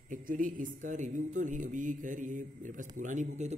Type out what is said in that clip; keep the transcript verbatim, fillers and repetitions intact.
Actually इसका review तो नहीं, अभी खैर ये मेरे पास पुरानी बुक है तो।